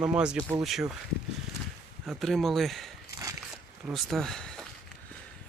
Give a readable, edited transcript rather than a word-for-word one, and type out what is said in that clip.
На Мазді получив. Отримали просто.